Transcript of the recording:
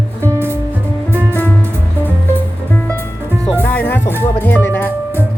ส่งได้นะฮะส่งทั่วประเทศเลยนะฮะ